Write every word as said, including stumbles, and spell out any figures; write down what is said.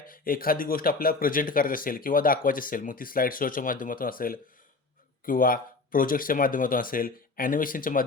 एखादी गोष्ट आपल्याला प्रेझेंट करायची असेल किंवा दाखवायची असेल, मग ती स्लाईड शोच्या माध्यमातून असेल किंवा प्रोजेक्टच्या माध्यमातून असेल, ॲनिमेशनच्या माध्यमातून.